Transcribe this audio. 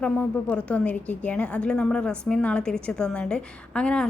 Promo ഇപ്പോൾ പുറത്തു വന്നിരിക്കുകയാണ്. അതിൽ നമ്മുടെ റസ്മിൻ നാളെ തിരിച്ചെത്തുന്നുണ്ട്. അങ്ങനെ.